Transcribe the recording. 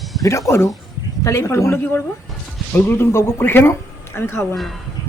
সেটা করো। তাহলে এই ফলগুলো কি করবো? ওইগুলো তুমি গপ গপ করে খেয়ে নাও। আমি খাবো না।